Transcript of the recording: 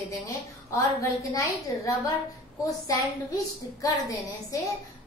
देंगे और vulcanised rubber को सैंडविच कर देने से।